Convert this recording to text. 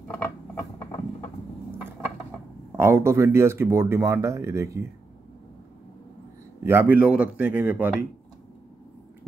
Out of India इसकी बहुत demand है। ये देखिए, यहाँ भी लोग रखते हैं कई व्यापारी।